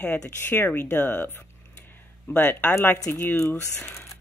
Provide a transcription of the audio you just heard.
Had the cherry Dove, but I like to use